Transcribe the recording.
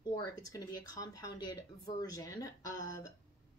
or if it's going to be a compounded version of